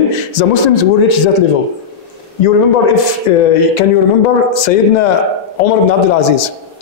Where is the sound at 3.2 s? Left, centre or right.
Left.